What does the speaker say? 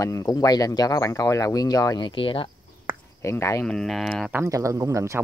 Mình cũng quay lên cho các bạn coi là nguyên do này kia đó. Hiện tại mình tắm cho lưng cũng gần xong.